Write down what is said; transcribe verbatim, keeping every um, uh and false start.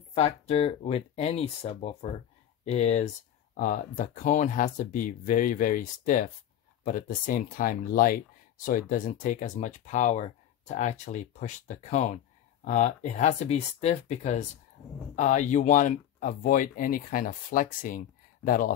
Factor with any subwoofer is uh, the cone has to be very, very stiff, but at the same time light, so it doesn't take as much power to actually push the cone. Uh, it has to be stiff because uh, you want to avoid any kind of flexing that'll